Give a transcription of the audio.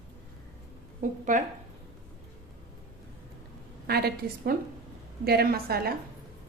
ഉപ്പ്, അര ടീസ്പൂൺ ഗരം മസാല.